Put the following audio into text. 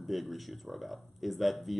Big reshoots were about, is that the